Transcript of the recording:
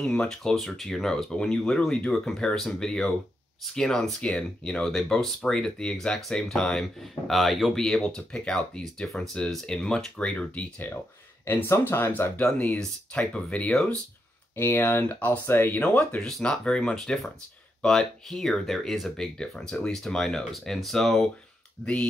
Much closer to your nose. But when you literally do a comparison video, skin on skin, you know, they both sprayed at the exact same time, you'll be able to pick out these differences in much greater detail. And sometimes I've done these type of videos and I'll say, you know what, there's just not very much difference. But here there is a big difference, at least to my nose. And so the